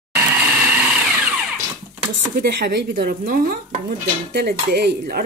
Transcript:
بصوا كده يا حبايبي، ضربناها لمدة من 3 دقايق.